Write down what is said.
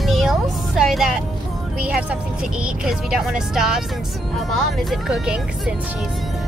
Meals so that we have something to eat because we don't want to starve since our mom isn't cooking since she's